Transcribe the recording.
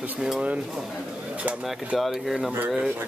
This meal in. Got Macadata here, number 8.